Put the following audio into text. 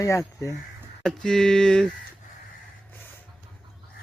যাচ্ছে। আছিস।